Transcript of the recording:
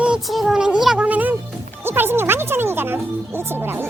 179는 2라고 하면은 28, 16, 16,000원이잖아. 179라고.